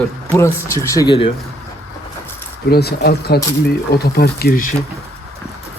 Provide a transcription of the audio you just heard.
Burası çıkışa geliyor. Burası alt katın bir otopark girişi.